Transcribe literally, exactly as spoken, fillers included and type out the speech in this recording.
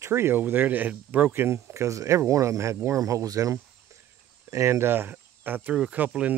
Tree over there that had broken, 'cause every one of them had wormholes in them. And, uh, I threw a couple in.